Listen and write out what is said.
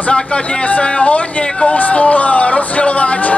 Základně se hodně kousnul rozdělovač.